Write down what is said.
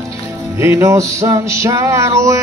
Ain't no sunshine.